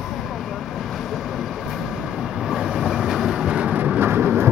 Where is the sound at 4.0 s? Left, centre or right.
Right.